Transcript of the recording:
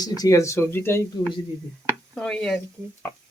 ঠিক আছে, সবজিটাই একটু বেশি দিয়ে দিই। ওই আর কি।